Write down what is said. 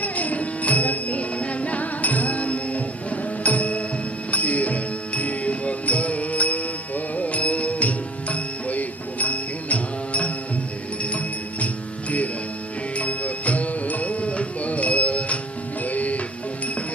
प्रपिन्नला अमुक. चिरंजीव कल्प वैकुंठीनाथे, चिरंजीव कल्प वैकुंठी.